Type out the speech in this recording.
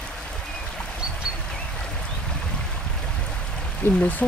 Ils ne sont